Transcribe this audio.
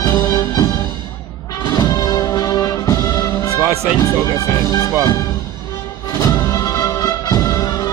Das war Seelsorgerfan. Das war.